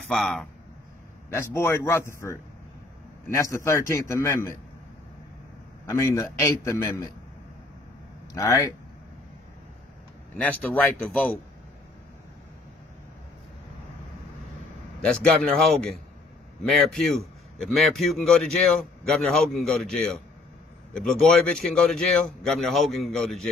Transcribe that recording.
File. That's Boyd Rutherford. And that's the 13th Amendment. I mean the 8th Amendment. All right? And that's the right to vote. That's Governor Hogan, Mayor Pugh. If Mayor Pugh can go to jail, Governor Hogan can go to jail. If Blagojevich can go to jail, Governor Hogan can go to jail.